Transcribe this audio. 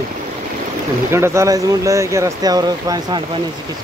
आणि इकडं चालायचं म्हटलं की रस्त्यावर पाणी सांडपाण्याची.